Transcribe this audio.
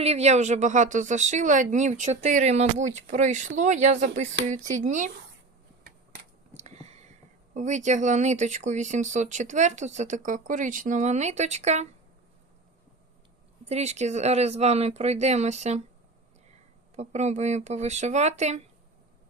Я вже багато зашила, днів 4, мабуть, пройшло. Я записую ці дні. Витягла ниточку 804, це така коричнева ниточка. Трішки зараз з вами пройдемося, попробую повишивати.